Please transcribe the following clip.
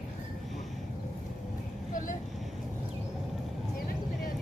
சொல்லு. எனக்கு தெரியாது.